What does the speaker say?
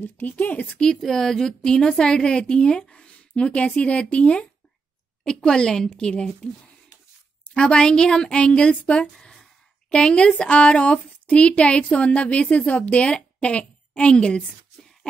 ठीक है, इसकी जो तीनों साइड रहती हैं वो कैसी रहती हैं, इक्वल लेंथ की रहती हैं। अब आएंगे हम एंगल्स पर। Triangles are of three types on the basis of their angles.